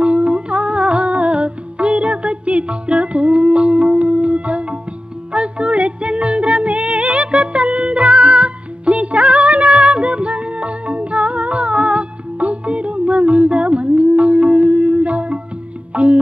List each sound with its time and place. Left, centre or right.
0.0 s music: right